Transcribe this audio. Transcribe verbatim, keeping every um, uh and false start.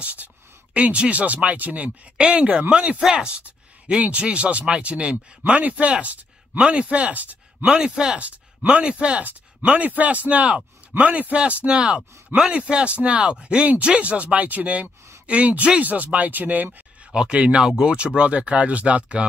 In Jesus' mighty name. Anger, manifest in Jesus' mighty name. Manifest, manifest, manifest, manifest, manifest now, manifest now, manifest now. In Jesus' mighty name. In Jesus' mighty name. Okay, now go to brother carlos dot com.